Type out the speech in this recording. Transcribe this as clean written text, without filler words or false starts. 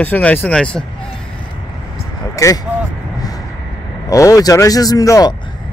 Nice, nice, nice. 오케이. 오, 잘하셨습니다.